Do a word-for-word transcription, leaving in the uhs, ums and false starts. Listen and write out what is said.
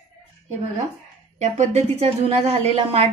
हे बघा, या पद्धतीचा जुना झालेला माठ.